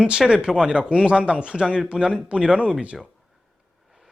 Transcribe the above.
전체 대표가 아니라 공산당 수장일 뿐이라는 의미죠.